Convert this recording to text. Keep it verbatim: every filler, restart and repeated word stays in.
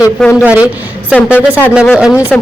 फोनद्वारे संपर्क साधला व अनिल.